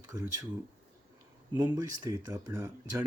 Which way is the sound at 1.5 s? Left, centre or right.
Centre.